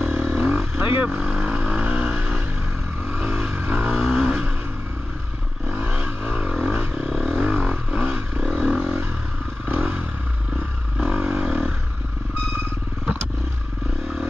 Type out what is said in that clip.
Thank you.